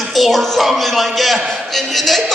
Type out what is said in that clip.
Or something like that. And they